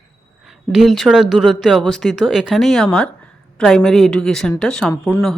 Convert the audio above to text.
ঢিলছোড়ার দূরত্বে অবস্থিত। এখানেই আমার প্রাইমারি এডুকেশনটা সম্পূর্ণ।